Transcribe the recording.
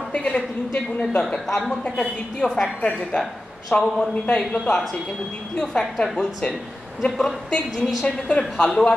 করতে গেলে তিনটে গুণের দরকার, তার মধ্যে একটা দ্বিতীয় ফ্যাক্টর যেটা সহমর্মিতা, এগুলো তো আছেই, কিন্তু দ্বিতীয় ফ্যাক্টর বলছেন যে প্রত্যেক জিনিসের ভেতরে ভালো।